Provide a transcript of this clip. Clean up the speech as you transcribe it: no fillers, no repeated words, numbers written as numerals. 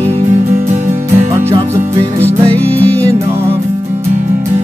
Our jobs are finished laying off.